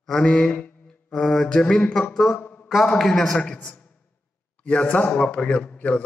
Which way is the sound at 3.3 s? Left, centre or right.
Centre.